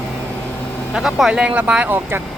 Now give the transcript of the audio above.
แล้วก็ปล่อยแรงระบายออกจาก